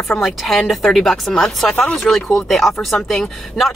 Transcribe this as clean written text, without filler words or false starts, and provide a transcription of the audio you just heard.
From like 10 to 30 bucks a month. So I thought it was really cool that they offer something not